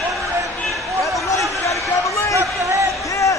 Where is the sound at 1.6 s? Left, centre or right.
Left.